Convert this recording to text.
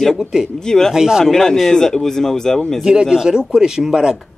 Gute? Byibura namera Nkayishyura umwana ishuri. neza, ubuzima buzaba bumeze neza. Gerageza rero ukoresha imbaraga.